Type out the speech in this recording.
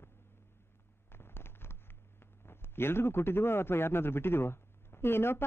ಎಲ್ರಿಗೂ ಕೊಟ್ಟಿದೀವೋ ಅಥವಾ ಯಾರನ್ನಾದ್ರೂ ಬಿಟ್ಟಿದೀವೋ? ಏನೋಪ್ಪ.